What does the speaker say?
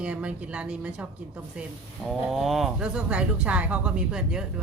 ไงมันกินร้านนี้มันชอบกินต้มเส้น อ๋อ แล้วสงสัยลูกชายเขาก็มีเพื่อนเยอะด้วย